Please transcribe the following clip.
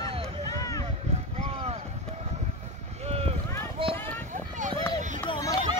Keep going, Michael.